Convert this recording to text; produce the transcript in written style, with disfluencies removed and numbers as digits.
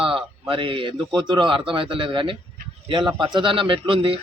మరి ఎందుకు పోతురో అర్థమవుతలేదు. కానీ ఇవాళ పచ్చదనం ఎట్లుంది?